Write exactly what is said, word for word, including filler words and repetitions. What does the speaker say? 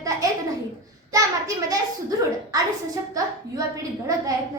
येत नाही. त्या मातीमध्ये सुदृढ आणि सशक्त युवा पिढी घडवता येत नाही.